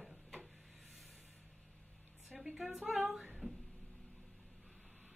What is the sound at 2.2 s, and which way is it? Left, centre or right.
A woman's voice, centre.